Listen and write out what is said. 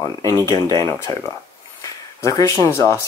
On any given day in October. The question is asked.